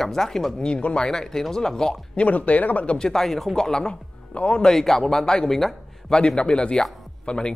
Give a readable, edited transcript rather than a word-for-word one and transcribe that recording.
Cảm giác khi mà nhìn con máy này thấy nó rất là gọn, nhưng mà thực tế là các bạn cầm trên tay thì nó không gọn lắm đâu, nó đầy cả một bàn tay của mình đấy. Và điểm đặc biệt là gì ạ? Phần màn hình.